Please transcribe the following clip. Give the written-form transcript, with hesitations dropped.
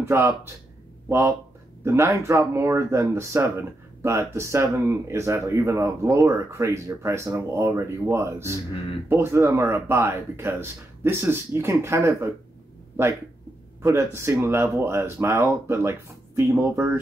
Dropped, well, the 9 dropped more than the 7, but the 7 is at even a lower, crazier price than it already was. Mm-hmm. Both of them are a buy because this is, you can kind of like put it at the same level as Maoh, but like female version.